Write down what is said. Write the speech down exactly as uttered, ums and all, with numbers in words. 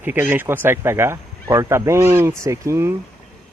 O que que a gente consegue pegar? O corgo tá bem sequinho.